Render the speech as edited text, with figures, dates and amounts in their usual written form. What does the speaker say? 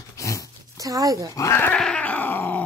Tiger.